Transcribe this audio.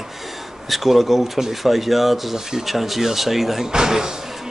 They score a goal 25 yards, there's a few chances either side. I think maybe.